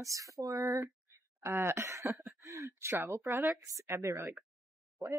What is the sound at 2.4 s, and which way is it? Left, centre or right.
Speech, right.